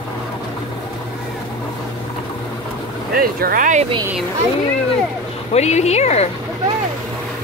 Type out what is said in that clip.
Good driving. I hear it. What do you hear? The bird.